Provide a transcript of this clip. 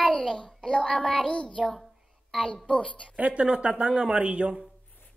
Lo amarillo al boost. Este no está tan amarillo.